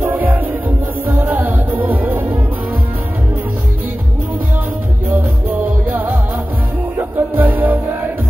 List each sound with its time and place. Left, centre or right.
0.0 s music: right
5.1 s music: right